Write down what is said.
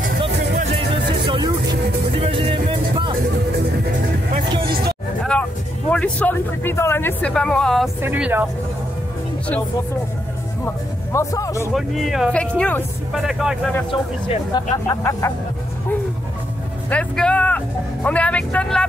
Sauf que moi j'ai les dossiers sur Youk, vous imaginez même pas. Parce que l'histoire. Alors, pour l'histoire du pipi dans l'anus, c'est pas moi, hein, c'est lui. Hein. Alors, mensonge. Mensonge. Je renie, Fake news. Je suis pas d'accord avec la version officielle. Let's go. On est avec Dunlap.